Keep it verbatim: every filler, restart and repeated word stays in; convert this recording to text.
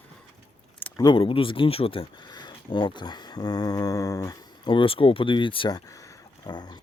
Добре, буду закінчувати. От, е- обов'язково подивіться е,